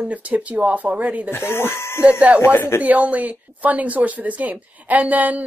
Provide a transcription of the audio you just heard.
Wouldn't have tipped you off already that that wasn't the only funding source for this game. And then